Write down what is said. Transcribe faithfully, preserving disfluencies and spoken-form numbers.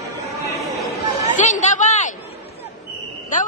Сень, давай!